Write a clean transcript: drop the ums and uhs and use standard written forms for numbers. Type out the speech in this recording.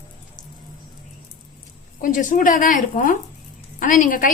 கொஞ்சம் சூடாக தான் இருக்கும். ஆனால் நீங்கள் கை